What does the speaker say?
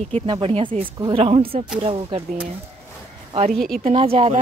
कितना बढ़िया से इसको राउंड से पूरा वो कर दिए हैं। और ये इतना ज़्यादा।